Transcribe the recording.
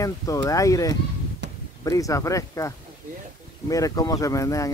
Viento de aire, brisa fresca. Mire cómo se menean.